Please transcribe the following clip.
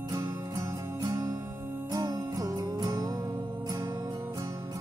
(no speech)